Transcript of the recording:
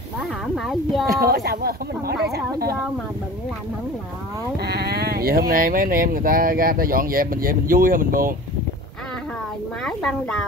Bà hổm ở vô. Ủa sao mình không phải ở vô mà bệnh làm không nổi. À, vậy hôm nay mấy anh em người ta ra ta dọn dẹp mình về mình vui hay mình buồn? À, hồi mới ban đầu.